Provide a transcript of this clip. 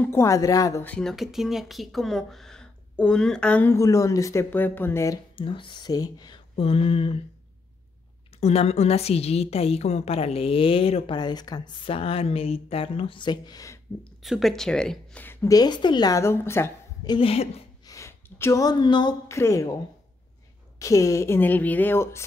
Cuadrado, sino que tiene aquí como un ángulo donde usted puede poner, no sé, una sillita ahí como para leer o para descansar, meditar, no sé. Súper chévere. De este lado, o sea, yo no creo que en el video.